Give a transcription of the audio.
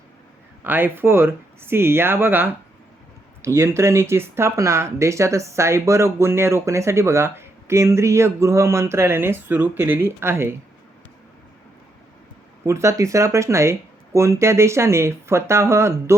I4C या बघा यंत्रणेची स्थापना देशात सायबर गुन्हे रोखण्यासाठी बघा केंद्रीय गृह मंत्रालयाने सुरू केलेली आहे. पुढचा तिसरा प्रश्न आहे, कोणत्या देशाने फताह 2